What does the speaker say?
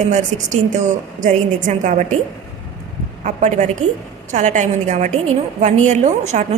December 16th జరిగింది exam కాబట్టి అప్పటి వరకు చాలా టైం ఉంది కాబట్టి నేను 1 ఇయర్లో షార్ట్ నోట్స్.